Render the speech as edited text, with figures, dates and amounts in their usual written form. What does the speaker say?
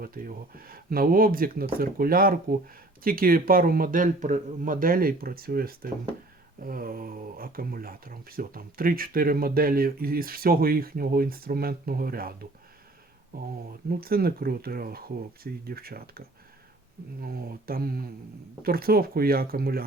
Його на лобзик, на циркулярку. Тільки пару моделей працює з тим акумулятором. Все, там 3-4 моделі із всього їхнього інструментного ряду. От. Ну, це не круто, хлопці і дівчатка. Ну, там торцовку я акумулятор.